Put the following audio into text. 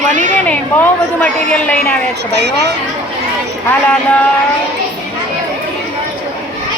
બની રહે ને, બહુ બધું મટીરિયલ લઈને આવ્યા છો ભાઈ હો. હાલ હાલ.